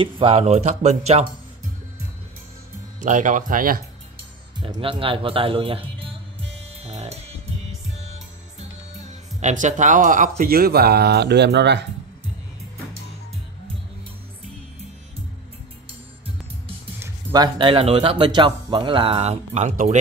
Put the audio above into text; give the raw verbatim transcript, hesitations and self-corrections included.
Vào nội thất bên trong. Đây các bác thấy nha, đẹp ngất ngay vào tay luôn nha. Đấy. Em sẽ tháo ốc phía dưới và đưa em nó ra. Vâng, đây là nội thất bên trong, vẫn là bản tụ đen.